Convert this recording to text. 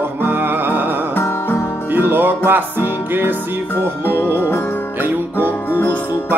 Formar. E logo assim que se formou em um concurso.